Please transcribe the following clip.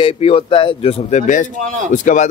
होता है जो सबसे बेस्ट। उसके बाद।